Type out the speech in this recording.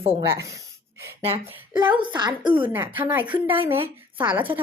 ฟงแหละ นะแล้วศาลอื่นน่ะทนายขึ้นได้ไหมศาลรัช